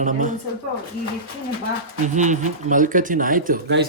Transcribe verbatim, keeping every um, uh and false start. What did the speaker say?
ಒಂದ್ ಸ್ವಲ್ಪ ಈಗ ಇರ್ತೀನಿ ಬಾ. ಹ್ಮ್ ಹ್ಮ್ ಹ್ಮ್ ಮಲ್ಕತೀನಿ, ಆಯ್ತು ಗೈಸ್.